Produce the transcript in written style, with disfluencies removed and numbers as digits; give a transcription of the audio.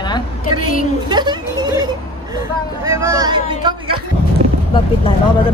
นะ กระดิ่ง บ๊ายบายปิดกล้องปิดกล้อง แบบปิดหลายรอบแล้วจะ